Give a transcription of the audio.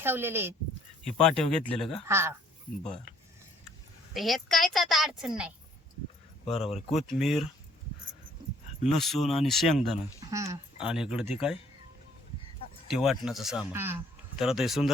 ठेवलेले आहेत. हे पाट्यावर घेतलेलं का? हा. बर. तर ह्यात काहीच आता अडचण नाही. बरोबर. कोथमीर, लसूण आणि शेंगदाणा. आणि इकडं ते काय, ते वाटणाचं सामान. तर आता हे सुंदर.